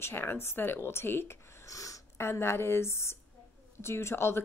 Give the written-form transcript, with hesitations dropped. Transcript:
Chance that it will take, and that is due to all the